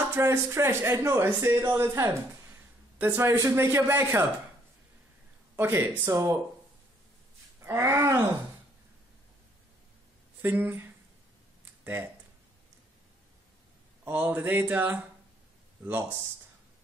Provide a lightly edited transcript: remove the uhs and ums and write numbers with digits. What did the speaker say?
Drives crash, I know, I say it all the time. That's why you should make your backup. Okay, so thing dead. All the data lost.